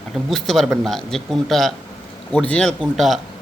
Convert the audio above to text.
আপনি বুঝতে পারবেন না যে কোনটা অরিজিনাল কোনটা।